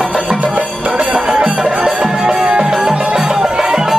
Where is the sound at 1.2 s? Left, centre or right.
Right.